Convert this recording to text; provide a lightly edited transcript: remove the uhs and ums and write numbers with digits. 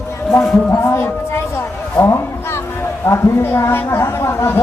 บั้งสุดท้าย ของ ทีมงานนะครับบ้านนาโพ